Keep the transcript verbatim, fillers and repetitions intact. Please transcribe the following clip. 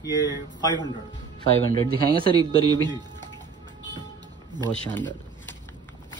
ये five hundred. Five hundred दिखाएंगे sir एक बार ये भी। जी। बहुत शानदार।